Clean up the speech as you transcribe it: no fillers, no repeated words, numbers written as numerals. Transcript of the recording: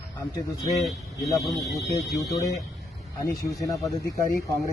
आमचे दुसरे जिल्हाप्रमुख रुपेश जीवतोडे आणि शिवसेना पदाधिकारी, काँग्रेस.